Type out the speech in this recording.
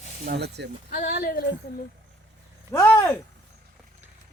నల్ల చీమ. అది.